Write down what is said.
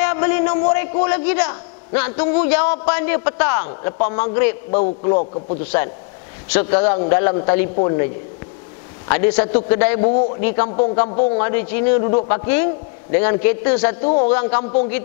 Beli nombor ekor lagi dah. Nak tunggu jawapan dia petang. Lepas maghrib baru keluar keputusan. Sekarang dalam telefon aja. Ada satu kedai buruk di kampung-kampung, ada Cina duduk parking dengan kereta satu, orang kampung kita.